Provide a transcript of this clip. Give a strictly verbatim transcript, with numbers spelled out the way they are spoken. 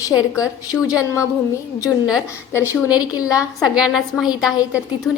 शेरकर, शिवजन्मभूमी जुन्नर. तर शिवनेरी किल्ला सगळ्यांनाच माहीत आहे. तर तिथून.